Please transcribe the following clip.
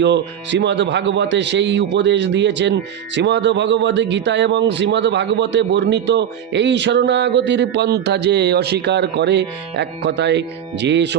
শ্রীমদ্ ভাগবতে সেই উপদেশ দিয়েছেন। শ্রীমদ্ ভগবদ গীতা এবং শ্রীমদ্ ভাগবতে বর্ণিত এই শরণাগতির পন্থা যে অস্বীকার করে, এক কথায় যে